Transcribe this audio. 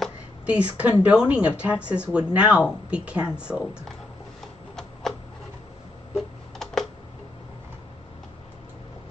These condoning of taxes would now be canceled.